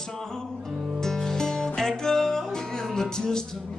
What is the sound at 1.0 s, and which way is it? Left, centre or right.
Music, centre.